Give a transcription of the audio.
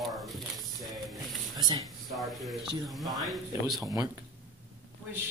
We can say Jose, star to did you do the homework? Bind. There was homework.